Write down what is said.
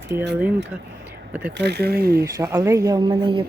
Ялинка отака зеленіша. Але у мене є.